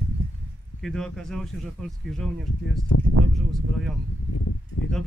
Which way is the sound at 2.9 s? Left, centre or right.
Left.